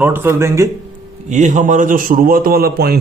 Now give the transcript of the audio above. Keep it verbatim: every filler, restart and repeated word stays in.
Note कर देंगे। ये हमारा जो शुरुआत वाला पॉइंट।